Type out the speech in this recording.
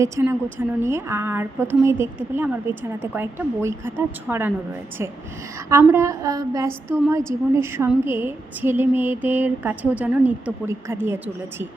বিছানা গোছানো নিয়ে। আর প্রথমেই দেখতে পেলে আমার বিছানাতে কয়েকটা বই খাতা ছড়ানো রয়েছে। আমরা ব্যস্তময় জীবনের সঙ্গে ছেলে মেয়েদের কাছেও যেন নিত্য পরীক্ষা দিয়ে চলেছি।